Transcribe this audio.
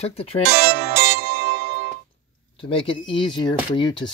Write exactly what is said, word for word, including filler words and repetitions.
Took the transom out of it to make it easier for you to